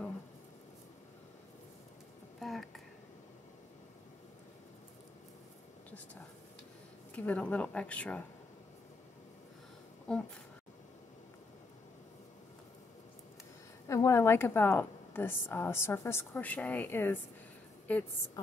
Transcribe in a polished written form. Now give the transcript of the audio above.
The back, just to give it a little extra oomph. And what I like about this surface crochet is it's